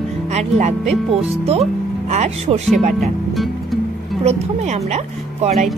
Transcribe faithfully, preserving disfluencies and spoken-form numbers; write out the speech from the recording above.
আর লাগবে পোস্ত আর সর্ষে বাটা। প্রথমে আমরা কড়াইতে।